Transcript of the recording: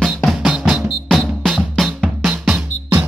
(no speech)